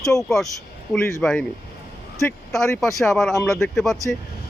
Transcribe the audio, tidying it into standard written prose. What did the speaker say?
চৌকস police বাহিনী। ঠিক তারই পাশে আবার আমরা দেখতে পাচ্ছি।